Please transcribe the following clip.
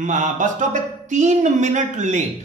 Bus stop पे 3 minute late.